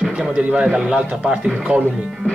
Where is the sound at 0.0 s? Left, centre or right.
Centre.